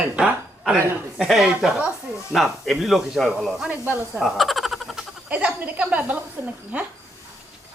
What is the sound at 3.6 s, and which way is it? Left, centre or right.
Speech, right.